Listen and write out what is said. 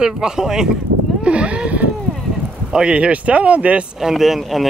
Falling. No, Okay, here, stand on this and then